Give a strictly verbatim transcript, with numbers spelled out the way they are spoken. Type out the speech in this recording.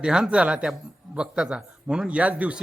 देहांत झाला त्या भक्ताचा, म्हणून याच दिवशी.